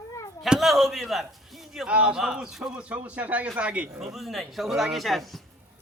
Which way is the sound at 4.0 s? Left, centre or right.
Centre.